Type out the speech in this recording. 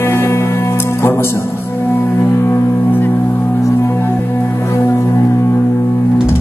כל מה שהלך.